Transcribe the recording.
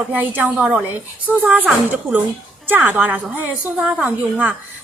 ဘုရားကြီးကျောင်းသွားတော့လေစွန်းစားဆောင်ကြီးတစ်ခုလုံးကျသွားတာဆိုဟဲ့စွန်းစားဆောင်ကြီးကိုငါ